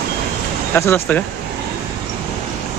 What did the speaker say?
असंच असतं का?